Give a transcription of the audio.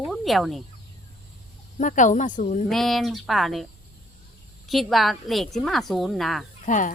นย์เดียวนี่ มาเก่ามาศูนย์ แม่นป้านี่คิดว่าเลขสิมาศูนย์นะ ค่ะ